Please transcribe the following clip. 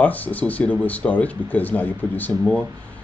Costs associated with storage because now you're producing more.